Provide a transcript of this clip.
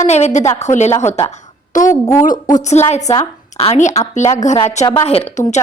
नैवेद्य दाखवलेला होता तो गूळ उचलायचा आणि आपल्या घराच्या बाहेर, तुमच्या